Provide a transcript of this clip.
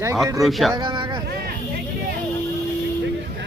ಆಕ್ರೋಶ.